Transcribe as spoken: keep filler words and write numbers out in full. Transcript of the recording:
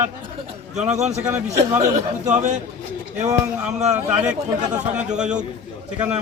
জনগণ সেখানে বিশেষভাবে উপকৃত হবে এবং আমরা ডাইরেক্ট কলকাতার সঙ্গে যোগাযোগ সেখানে।